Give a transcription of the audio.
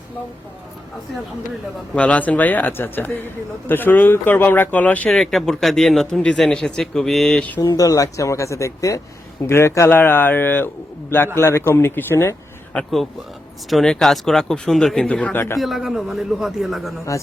আছি আলহামদুলিল্লাহ ভালো। ভালো আছেন ভাইয়া? আচ্ছা আচ্ছা, তো শুরু করবো আমরা কলসের একটা বোরকা দিয়ে। নতুন ডিজাইন এসেছে, খুবই সুন্দর লাগছে আমার কাছে দেখতে। গ্রে কালার আর ব্ল্যাক কালারের কমিউনিকেশনে, আর খুব স্টোনের কাজ করা, খুব সুন্দর কিন্তু বোরকাটা। দিয়ে লাগানো, মানে লোহা দিয়ে লাগানো।